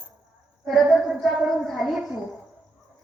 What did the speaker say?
खरं तर तुमच्याकडून झाली चूक.